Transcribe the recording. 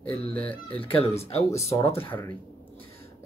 ال calories أو السعرات الحرارية.